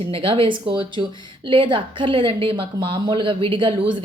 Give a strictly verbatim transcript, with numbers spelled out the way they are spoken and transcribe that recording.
చిన్నగా వేసుకోవచ్చు. లేదు అక్కర్లేదండి, మాకు మామూలుగా విడిగా లూజ్గా.